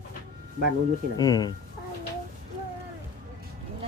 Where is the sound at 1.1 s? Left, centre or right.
Centre.